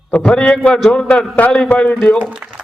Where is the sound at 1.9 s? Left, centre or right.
Centre.